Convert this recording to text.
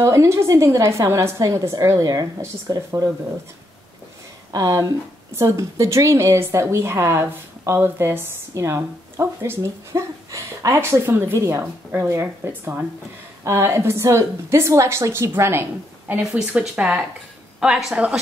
So an interesting thing that I found when I was playing with this earlier, let's just go to Photobooth. So the dream is that we have all of this, you know, oh, there's me. I actually filmed the video earlier, but it's gone. So this will actually keep running. And if we switch back, oh, actually, I'll